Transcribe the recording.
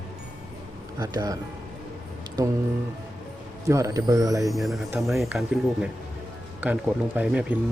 อาจจะ ตรง ยอดอาจจะเบลออะไรอย่างเงี้ยนะครับทำให้การขึ้นรูปเนี่ย การกดลงไปแม่พิมพ์